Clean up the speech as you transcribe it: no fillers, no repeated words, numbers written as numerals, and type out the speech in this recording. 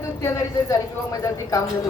दूध देणारी जर झाली किंवा माझं ते काम झालं.